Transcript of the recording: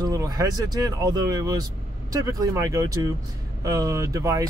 A little hesitant, although it was typically my go-to device.